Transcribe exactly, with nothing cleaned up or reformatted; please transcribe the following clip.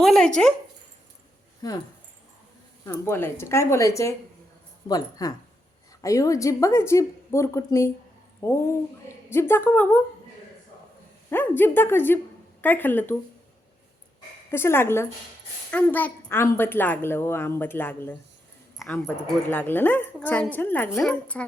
बोलायचे. हां हां, बोलायचे. काय बोलायचे? बोला. हां, अयो, जीभ बघा, जीभ बोरकुटणी. हो, जीभ दाखव बाबू. हां, जीभ दाखव, जीभ. काय खाल्लं तू? कसं लागलं? आंबट. आंबट लागलं. हो, आंबट लागलं. आंबट गोड लागलं ना? छान छान लागलं ना? छान.